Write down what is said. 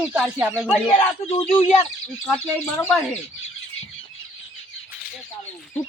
ઉતારશે આપણે વિડીયો. પણ યાર, આ તો જોજો યાર. એ કટ લઈ બરોબર છે. શું?